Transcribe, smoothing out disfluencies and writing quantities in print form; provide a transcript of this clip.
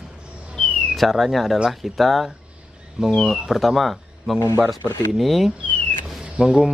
Caranya adalah kita pertama mengumbar seperti ini.